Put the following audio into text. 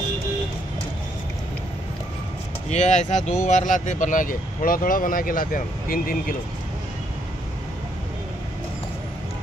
ये ऐसा दो बार लाते बना के, थोड़ा थोड़ा बना के लाते हम, 3-3 किलो।